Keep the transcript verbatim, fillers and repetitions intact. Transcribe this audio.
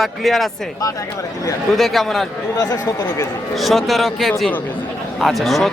Clear আছে? দুধে কেমন আসবে? দুধ আছে সতেরো কেজি। সতেরো কেজি। আচ্ছা।